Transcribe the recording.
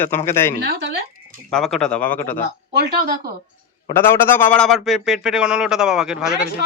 তোমাকে দেয়নি। নাও তাহলে। বাবাকে ওটা দাও, বাবাকে ওটা দাও। ওলটাও দেখো। ওটা দাও, ওটা দাও, বাবার আবার পেট ফেটে গনল, ওটা দাও বাবাকে, ভাজাটা বেশি।